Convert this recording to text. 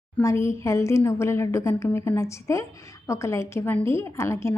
మరి హెల్దీ నువ్వుల లడ్డు కనుక మీకు నచ్చితే ఒక లైక్ ఇవ్వండి. అలాగే.